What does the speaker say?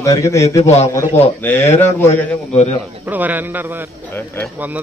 കുന്നേരിക്ക് നീന്തി പോവാം, അങ്ങോട്ട് പോവാം. നേരെ അങ്ങോട്ട് പോയി കഴിഞ്ഞാൽ കുന്നൂരാണ്. ഇവിടെ വരാനുണ്ടായിരുന്ന വന്നത്.